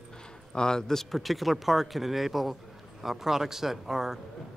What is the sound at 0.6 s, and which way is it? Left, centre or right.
Speech, left.